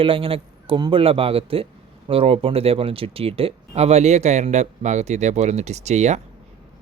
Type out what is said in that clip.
ഇങ്ങനെ കൊമ്പുള്ള ഭാഗത്ത് നമ്മൾ റോപ്പ് കൊണ്ട് ഇതേപോലെ ചുറ്റിയിട്ട് ആ വലിയ കയറിന്റെ ഭാഗത്ത് ഇതേപോലെ ഒന്ന് ട്വിസ്റ്റ് ചെയ്യുക.